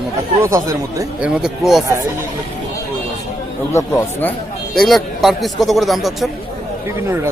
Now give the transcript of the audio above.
Cross আছে এর মধ্যে। এর মধ্যে ক্রস আছে, ওগুলো ক্রস না? তো এগুলো পার পিস কত করে দাম চাচ্ছেন? বিভিন্ন রেট।